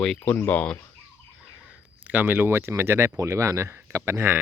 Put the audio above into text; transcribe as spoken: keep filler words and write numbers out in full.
ยก้นบ่อ ก็ไม่รู้ว่ามันจะได้ผลหรือเปล่านะ กับปัญหา